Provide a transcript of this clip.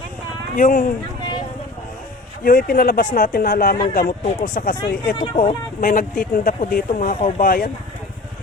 Yung ipinalabas natin na halamang gamot tungkol sa kasoy, ito po, may nagtitinda po dito, mga kaubayan.